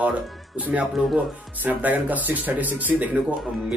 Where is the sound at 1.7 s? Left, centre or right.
Right.